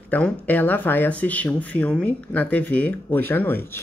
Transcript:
Então, ela vai assistir um filme na TV hoje à noite.